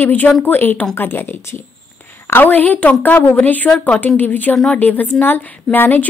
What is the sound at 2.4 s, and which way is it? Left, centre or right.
Speech, left.